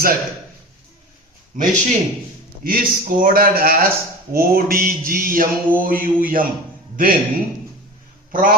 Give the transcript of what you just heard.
Machine is coded as ODGMOUM. Then